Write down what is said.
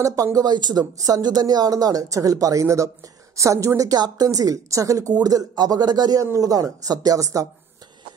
പങ്ക് വഹിച്ചതും സഞ്ജു തന്നെയാണെന്നാണ് ചഹൽ പറയുന്നത്. സഞ്ജുവിന്റെ ക്യാപ്റ്റൻസിയിൽ ചഹൽ കൂടുതൽ അപകടകാരിയാണെന്നുള്ളതാണ് സത്യാവസ്ഥ.